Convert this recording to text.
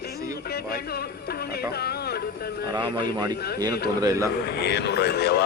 See you, bye, tata. ಆರಾಮಾಗಿ ಮಾಡಿ, ಏನು ತೊಂದರೆ ಇಲ್ಲ. ಏನೂರ ಇದು ಯಾವ?